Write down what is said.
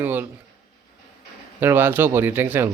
Ball ಸೋಪೋರಿ tension.